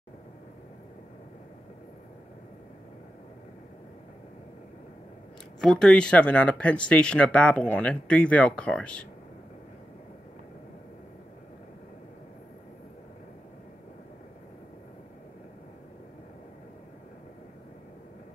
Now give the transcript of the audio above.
437 out of Penn Station of Babylon and 3 rail cars.